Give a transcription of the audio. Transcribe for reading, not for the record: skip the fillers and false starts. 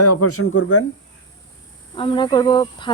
Operation করবেন? আমরা করব।